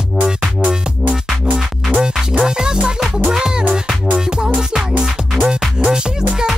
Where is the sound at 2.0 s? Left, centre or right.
Centre.